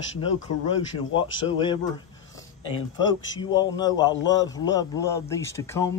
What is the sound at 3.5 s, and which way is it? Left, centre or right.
Speech, centre.